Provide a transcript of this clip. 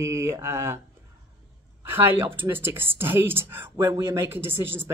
Highly optimistic state when we are making decisions.